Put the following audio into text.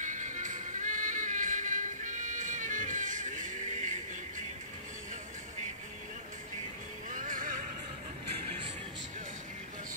(no speech)